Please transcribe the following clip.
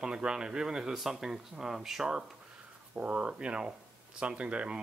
On the ground, even if there's something sharp or, you know, something that